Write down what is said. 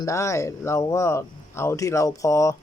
ได้ เราก็เอาที่เราพอ